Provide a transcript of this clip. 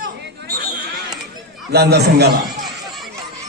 लांजा संघाला.